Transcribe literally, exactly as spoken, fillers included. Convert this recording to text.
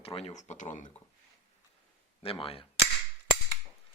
Патронів в патроннику. Немає.